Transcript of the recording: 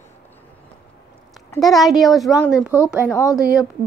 That idea was wrong. The Pope and all the